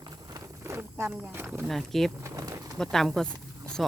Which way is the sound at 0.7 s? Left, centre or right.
Right.